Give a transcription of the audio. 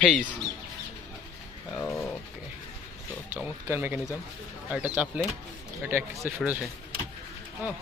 Face. ওকে, তো চমৎকার mechanism. আর এটা চাপলে এটা এক পিসে সরে আসে। ও।